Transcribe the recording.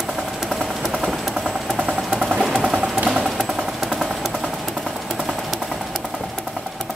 (no speech)